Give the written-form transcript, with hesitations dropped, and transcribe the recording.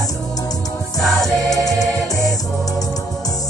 Nusalelemo.